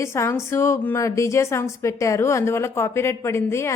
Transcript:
Songs DJ songs పెట్టారు, అందువల్ల copyright పడింది.